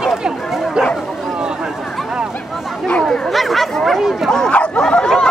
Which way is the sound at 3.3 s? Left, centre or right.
Centre.